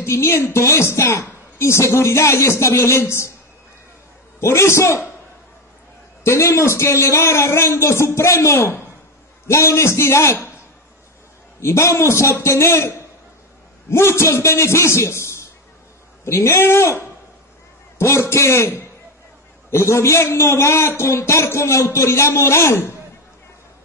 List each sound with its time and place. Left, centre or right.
0.0 s a woman's voice: left
4.4 s a woman's voice: left
6.2 s a woman's voice: left
8.5 s a woman's voice: left
11.6 s a woman's voice: left